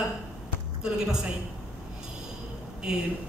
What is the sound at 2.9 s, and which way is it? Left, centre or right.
Speech, centre.